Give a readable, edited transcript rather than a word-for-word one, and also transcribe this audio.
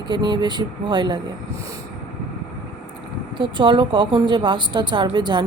নিয়ে বেশি ভয় লাগে। তো চলো, কখন যে বাসটা ছাড়বে জানি।